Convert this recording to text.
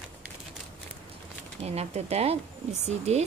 And after that, you see this.